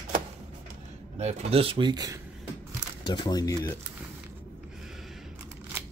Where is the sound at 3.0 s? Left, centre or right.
Centre.